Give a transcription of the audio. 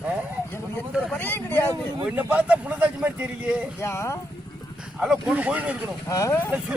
எனக்கு எந்த ஒரு குறையும் கிடையாது. உன்னை பார்த்தா புள்ளதாச்சி மாதிரி தெரியலையே. ஏன்? அதெல்லாம் கொழு கொழுன்னு இருக்கணும். ஆ? இல்ல.